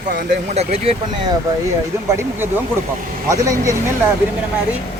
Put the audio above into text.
அந்த உங்களோட கிராஜுவேட் பண்ண இதுவும் படி முக்கியத்துவம் கொடுப்போம். அதில் இங்கே இனிமேல் விரும்பின மாதிரி.